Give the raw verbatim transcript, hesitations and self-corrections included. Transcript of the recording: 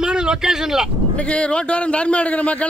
லொகேஷன்ல இன்னைக்கு ரோட்டோரம் தர்மம் எடுக்கிற மக்கள்.